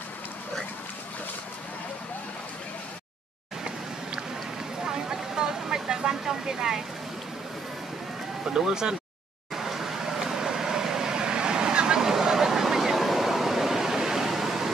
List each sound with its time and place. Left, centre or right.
4.8 s vehicle: centre
8.5 s speech: right
9.6 s vehicle: centre